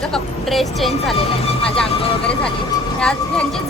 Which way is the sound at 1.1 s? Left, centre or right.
Centre.